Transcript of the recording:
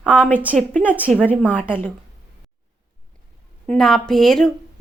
ఆమె చెప్పిన చివరి మాటలు: నా పేరు.